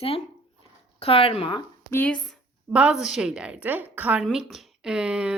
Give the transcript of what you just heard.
Karma, biz bazı şeylerde karmik.